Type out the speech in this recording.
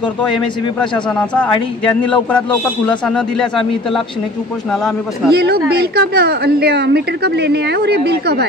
करतो MSEB प्रशासनाचा आणि त्यांनी लवकरात लवकर खुलासा न दिल्यास आम्ही इथं लाक्षणिक उपोषणाला आम्ही बसणार. ये लोग बिल कब, मीटर कब लेने आए और ये बिल कब आए?